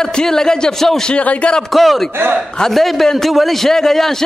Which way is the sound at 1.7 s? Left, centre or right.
Centre.